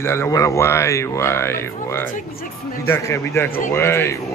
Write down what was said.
Vay vay vay. Çekmeyeceksin Bir dakika, bir dakika, vay.